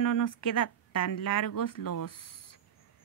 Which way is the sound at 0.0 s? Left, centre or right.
Left.